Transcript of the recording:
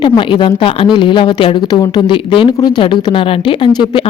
ఇదంతా అని లీలావతి అడుగుతూ ఉంటుంది. దేని గురించి అడుగుతున్నారంటే అని చెప్పి.